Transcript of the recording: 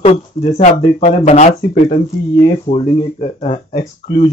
तो जैसे आप देख पा रहे हैं बनारसी पैटर्न की ये फोल्डिंग एक एक्सक्लूसिव।